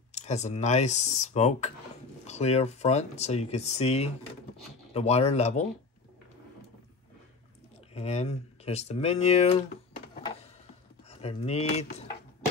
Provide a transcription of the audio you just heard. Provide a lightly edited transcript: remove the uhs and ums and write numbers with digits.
Has a nice smoke clear front so you can see the water level. And here's the menu underneath.